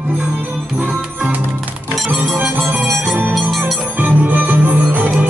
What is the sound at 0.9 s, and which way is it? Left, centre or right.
Music, right.